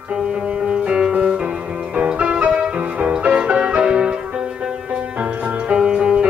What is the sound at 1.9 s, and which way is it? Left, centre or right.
Music, right.